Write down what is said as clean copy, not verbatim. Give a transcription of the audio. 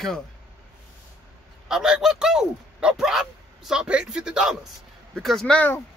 Con. I'm like, well, cool, no problem. So I paid $50 because now